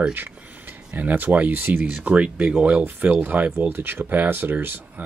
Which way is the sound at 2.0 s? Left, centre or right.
Right.